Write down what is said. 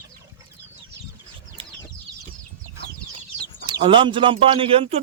Alam chalam pani ge ntu.